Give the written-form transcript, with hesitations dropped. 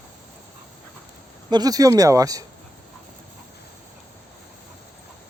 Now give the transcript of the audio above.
No przed chwilą miałaś.